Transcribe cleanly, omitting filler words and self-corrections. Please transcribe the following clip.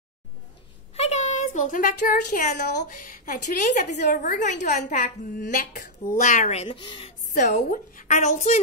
Hi guys, welcome back to our channel. Today's episode, we're going to unpack Meclaren. So, and also in